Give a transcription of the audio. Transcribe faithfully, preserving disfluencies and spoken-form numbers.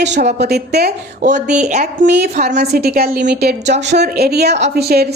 সভাপতিত্বে ও দি Acme pharmaceutical limited Jessore area অফিসের।